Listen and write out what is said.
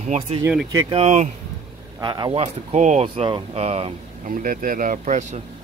Once this unit kick on, I watch the coil, so I'm gonna let that pressure.